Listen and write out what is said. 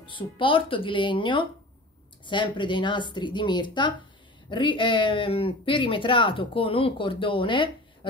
Supporto di legno, sempre dei nastri di mirta, perimetrato con un cordone.